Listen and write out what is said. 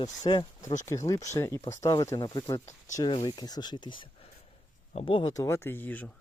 Все трошки глибше і поставити, наприклад, черевики сушитися. Або готувати їжу.